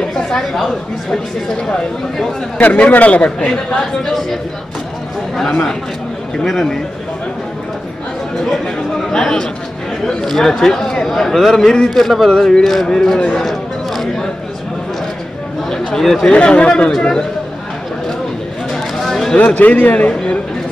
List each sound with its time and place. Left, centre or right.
0.4 s a man's voice: centre
2.6 s a man's voice: left
3.4 s a man's voice: centre
5.5 s a man's voice: centre
9.1 s a man's voice: centre
11.9 s a man's voice: centre
12.3 s a man's voice: centre
13.4 s a sound: centre
15.7 s speech: centre
16.3 s speech: left
19.0 s a sound: centre
19.3 s a man's voice: left